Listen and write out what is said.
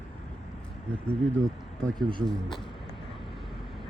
Як на відео, так і вживу.